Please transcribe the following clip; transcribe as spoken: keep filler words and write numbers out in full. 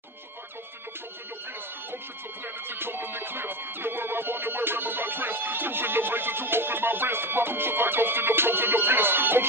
Crucify ghost in the frozen abyss. Oceans of planets and totally clear. Know where I wander, wherever I drift. Using the razor to open my wrist. My crucified ghost in the frozen abyss.